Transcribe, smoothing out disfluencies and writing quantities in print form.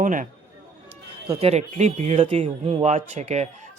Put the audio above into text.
ને તો અત્યારે એટલી ભીડ હતી, હું વાત છે કે.